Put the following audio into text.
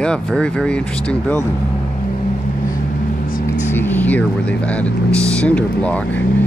Yeah, very, very interesting building. As you can see here where they've added like cinder block.